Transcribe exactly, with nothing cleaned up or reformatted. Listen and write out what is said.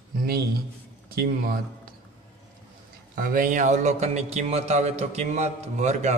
ની કિંમત. હવે અહીંયા અવલોકનની કિંમત આવે તો કિંમત, વર્ગ.